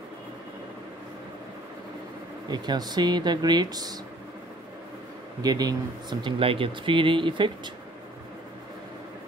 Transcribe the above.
You can see the grids getting something like a 3D effect.